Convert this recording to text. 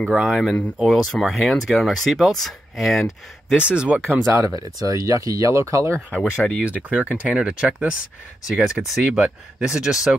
Grime and oils from our hands get on our seatbelts, and this is what comes out of it. It's a yucky yellow color. I wish I'd used a clear container to check this so you guys could see, but this is just so